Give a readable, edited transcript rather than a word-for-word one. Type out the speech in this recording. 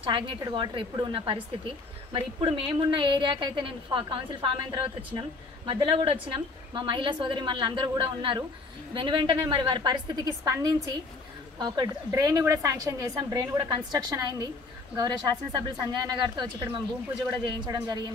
Stagnated water ఎప్పుడు ఉన్న పరిస్థితి. మరి ఇప్పుడు మేమున్న ఏరియాకైతే నేను కౌన్సిల్ ఫామ్ అయిన తర్వాత వచ్చినాం, మధ్యలో కూడా వచ్చినాం. మా మహిళా సోదరి మళ్ళీ అందరూ కూడా ఉన్నారు. వెంటనే మరి వారి పరిస్థితికి స్పందించి ఒక డ్రైన్ కూడా శాంక్షన్ చేసాం. డ్రైన్ కూడా కన్స్ట్రక్షన్ అయింది. గౌరవ శాసనసభ్యులు సంజయ్ అన్న గారితో వచ్చి ఇక్కడ మేము భూమి పూజ కూడా చేయించడం జరిగింది.